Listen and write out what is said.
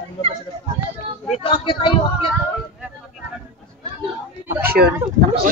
Dito, akyat tayo, akyat. Action.